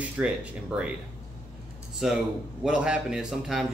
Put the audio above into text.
Stretch in braid. So what'll happen is sometimes